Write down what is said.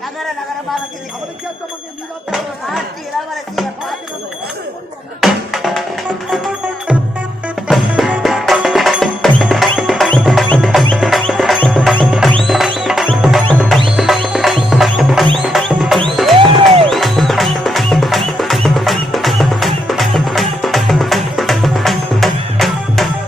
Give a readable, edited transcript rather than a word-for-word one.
நகர நகரமாக அவனுக்கேற்ற மங்கை நீதான். ஒரு நாட்டு இளவரசியை பார்த்து.